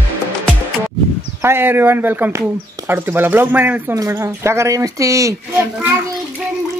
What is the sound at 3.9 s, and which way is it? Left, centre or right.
Speech, right.